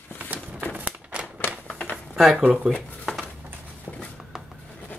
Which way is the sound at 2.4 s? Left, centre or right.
Right.